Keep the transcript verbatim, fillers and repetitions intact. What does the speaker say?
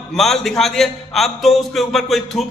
माल दिखा दिए, अब तो उसके ऊपर कोई थूक।